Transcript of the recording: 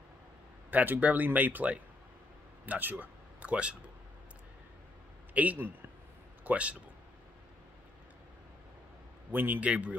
Patrick Beverley may play. Not sure. Questionable. Ayton, questionable. Wenyen Gabriel.